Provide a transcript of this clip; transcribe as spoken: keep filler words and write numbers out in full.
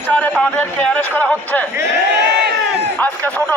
বিচারে তাদেরকে অ্যারেস্ট করা হচ্ছে। আজকে ছোট।